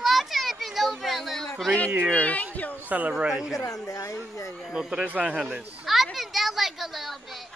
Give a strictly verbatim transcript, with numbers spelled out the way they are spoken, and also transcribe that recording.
Three years celebration. Grande, ay, ay, ay. Los Tres Ángeles. I've been down like a little bit.